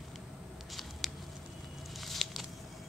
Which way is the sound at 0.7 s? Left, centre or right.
Centre.